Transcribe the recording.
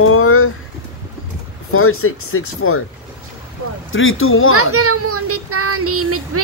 4 4 6 6 4 3 2 1. Ba't ganun mo ulit na limit break?